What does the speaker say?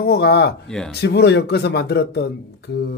성호가 예. 집으로 엮어서 만들었던 그.